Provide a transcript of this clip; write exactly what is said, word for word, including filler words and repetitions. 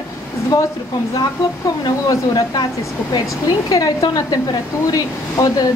S dvostrukom zaklopkom na ulazu u rotacijsku peć klinkera i to na temperaturi od.